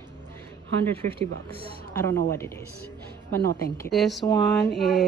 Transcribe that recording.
150 bucks. I don't know what it is, but no thank you. This one